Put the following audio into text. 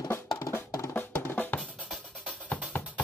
(no speech)